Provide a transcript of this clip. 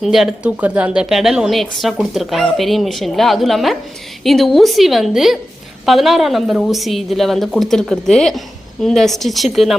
இந்த இடத்து தூக்குறது அந்த பெடல் ஒன்று எக்ஸ்ட்ரா கொடுத்துருக்காங்க பெரிய மிஷினில். அதுவும் இல்லாமல் இந்த ஊசி வந்து 16ஆம் நம்பர் ஊசி இதில் வந்து கொடுத்துருக்குறது. இந்த ஸ்டிச்சுக்கு.